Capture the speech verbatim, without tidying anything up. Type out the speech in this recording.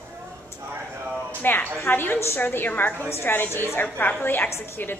Matt, how do you ensure that your marketing strategies are properly executed?